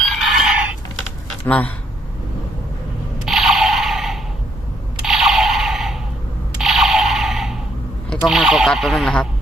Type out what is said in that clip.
มา ให้กล้องมันโฟกัสแป๊บนึงนะครับ